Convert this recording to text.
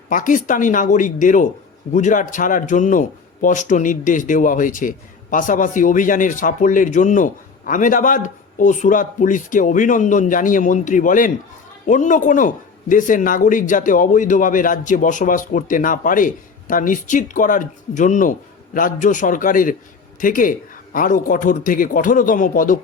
পাকিস্তানি নাগরিকদেরও গুজরাট ছাড়ার জন্য স্পষ্ট নির্দেশ দেওয়া হয়েছে। পাশাপাশি অভিযানের সাফল্যের জন্য আমেদাবাদ ও সুরাত পুলিশকে অভিনন্দন জানিয়ে মন্ত্রী বলেন, অন্য কোনো দেশের নাগরিক যাতে অবৈধভাবে রাজ্যে বসবাস করতে না পারে তা নিশ্চিত করার জন্য রাজ্য সরকারের থেকে আরও কঠোর থেকে কঠোরতম পদক্ষেপ।